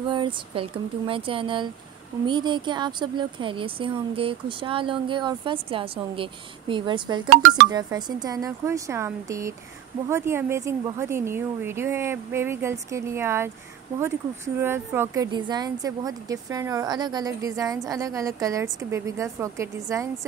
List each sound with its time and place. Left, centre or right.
0.1 s speech: right